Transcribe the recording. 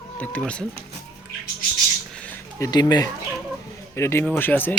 দেখতে পাচ্ছেন এই ডিমে, এটা ডিমে বসে আছে।